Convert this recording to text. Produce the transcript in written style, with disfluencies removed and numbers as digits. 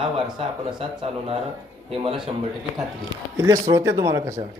हा वारसा आपण असाच चालवणार हे मला 100% खात्री आहे. इथले श्रोते तुम्हाला कसे वाटले?